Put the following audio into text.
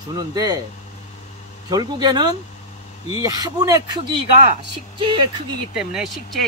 주는데 결국에는 이 화분의 크기가 식재의 크기이기 때문에 식재.